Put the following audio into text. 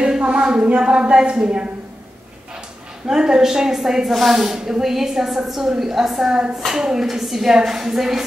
Команду не оправдать меня. Но это решение стоит за вами. И вы, если ассоциируете себя независимо.